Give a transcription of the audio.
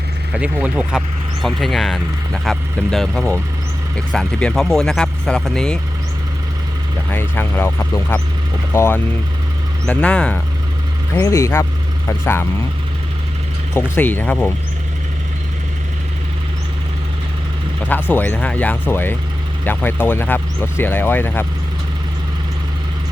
คันนี้6,600ครับพร้อมใช้งานนะครับเดิมๆครับผมเอกสารทะเบียนพร้อมโอนนะครับสำหรับคันนี้ เดี๋ยวให้ช่างเราขับลงครับ อุปกรณ์ ด้านหน้า แข้งดีครับ1,300โครง4นะครับผม กระทะสวยนะฮะยางสวยยางไฟโตนนะครับรถเสียไรอ้อยนะครับ